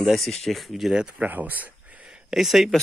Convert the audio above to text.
Mandar esse esterco direto para a roça. É isso aí, pessoal.